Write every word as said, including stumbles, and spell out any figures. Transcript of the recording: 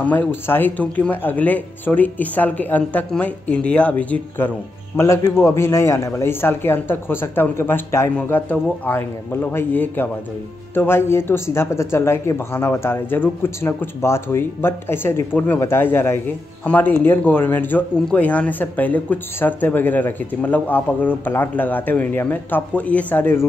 मैं उत्साहित हूँ कि मैं अगले सॉरी इस साल के अंत तक मैं इंडिया विजिट करूँ। मतलब कि वो अभी नहीं आने वाला, इस साल के अंत तक हो सकता है उनके पास टाइम होगा तो वो आएंगे। मतलब भाई ये क्या बात हुई? तो भाई ये तो सीधा पता चल रहा है कि बहाना बता रहे हैं, जरूर कुछ ना कुछ बात हुई। बट ऐसे रिपोर्ट में बताया जा रहा है कि हमारे इंडियन गवर्नमेंट जो उनको यहाँ आने से पहले कुछ शर्तें वगैरह रखी थी, मतलब आप अगर प्लांट लगाते हो इंडिया में तो आपको ये सारे रूल।